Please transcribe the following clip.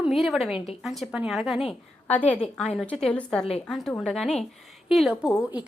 మీరివ్వడం ఏంటి అని చెప్పని అనగానే అదే అదే ఆయన వచ్చి తేలుస్తారులే అంటూ ఉండగానే ఈలోపు.